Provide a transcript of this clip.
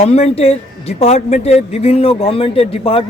গভর্নমেন্টের ডিপার্টমেন্টে, বিভিন্ন গভর্নমেন্টের ডিপার্টমেন্ট।